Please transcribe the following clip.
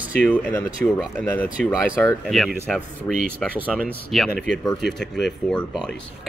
Two, and then the two Rise Heart, and then you just have 3 special summons. And then if you had Birth, you have technically have 4 bodies.